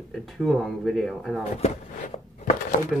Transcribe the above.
A too long video, and I'll open.